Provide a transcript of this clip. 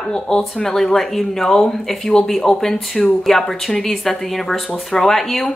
Will ultimately let you know if you will be open to the opportunities that the universe will throw at you.